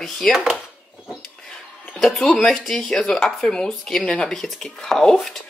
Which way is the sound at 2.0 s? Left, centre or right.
Centre.